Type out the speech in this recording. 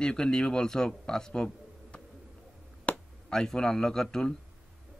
You can remove also Passport iPhone unlocker tool.